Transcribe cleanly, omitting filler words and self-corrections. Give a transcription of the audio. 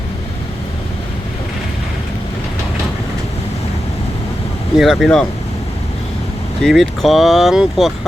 นี่แหละพี่น้อง ชีวิตของพวก